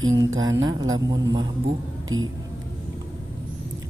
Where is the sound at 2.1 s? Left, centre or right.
Right.